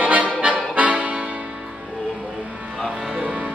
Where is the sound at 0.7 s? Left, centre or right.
Right.